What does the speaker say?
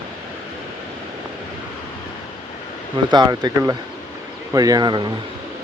നമ്മൾ താഴത്തേക്കുള്ള വഴിയാണ് ഇറങ്ങുന്നത്.